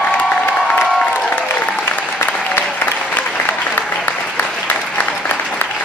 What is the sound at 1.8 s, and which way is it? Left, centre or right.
Applause, left.